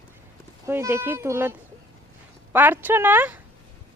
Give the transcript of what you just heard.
কই দেখি তুলে পারছো না?